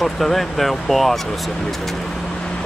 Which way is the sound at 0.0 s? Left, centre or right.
Centre.